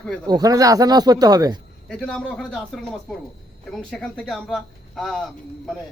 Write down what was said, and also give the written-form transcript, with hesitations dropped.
হয়ে যাবে। ওখানে যে আসর নামাজ পড়তে হবে। এই জন্য আমরা ওখানে যে আসরের নামাজ পড়বো এবং সেখান থেকে আমরা মানে।